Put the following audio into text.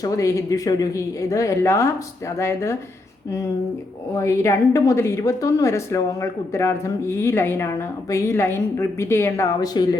ദേഹി ദ്വിഷോ ജുഹി. ഇത് എല്ലാ, അതായത് 2 മുതൽ 21 വരെ ശ്ലോകങ്ങൾക്ക് ഉത്തരാർത്ഥം ഈ ലൈനാണ്. അപ്പോൾ ഈ ലൈൻ റിപ്പീറ്റ് ചെയ്യേണ്ട ആവശ്യമില്ല.